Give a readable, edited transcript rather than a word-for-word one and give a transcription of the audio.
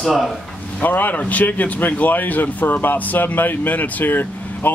All right, our chicken's been glazing for about 7-8 minutes here.